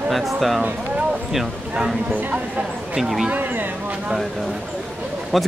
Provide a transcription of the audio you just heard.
That's the, you know, dango thing you eat. But once